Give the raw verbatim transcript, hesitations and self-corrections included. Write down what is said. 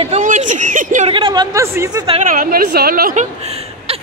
Como el señor grabando así, se está grabando él solo.